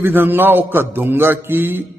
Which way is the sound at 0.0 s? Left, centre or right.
Right.